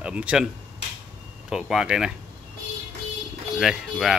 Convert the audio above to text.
Ấm chân thổi qua cái này. Đây, và.